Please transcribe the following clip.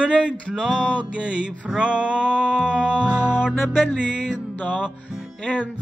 En klage ifra Belinda, en.